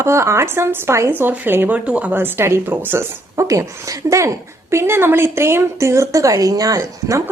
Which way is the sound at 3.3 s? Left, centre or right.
Right.